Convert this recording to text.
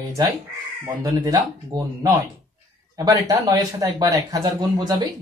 যায়, বন্ধনী দিলাম, গুণ 9। এবার এটা 9-এর সাথে একবার 1000 গুণ বোঝাবে।